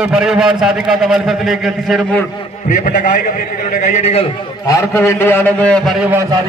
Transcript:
പറയുവാൻ സാധിക്കാത്ത മത്സരത്തിലേക്ക് എത്തിച്ചേരുമ്പോൾ പ്രിയപ്പെട്ട കായിക പ്രേമികളുടെ കയ്യടികൾ ആർക്കു വേണ്ടിയാണെന്ന് പറയുവാൻ സാധിക്കും.